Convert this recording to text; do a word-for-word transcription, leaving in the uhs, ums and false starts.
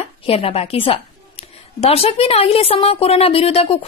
हेर्न बाँकी छ। दर्शकबिन, अहिलेसम्म कोरोना विरूद्धको।